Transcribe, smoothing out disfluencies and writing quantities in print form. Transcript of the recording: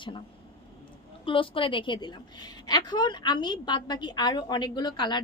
না, ক্লোজ করে দেখিয়ে দিলাম। এখন আমি বাদবাকি আরো অনেকগুলো কালার।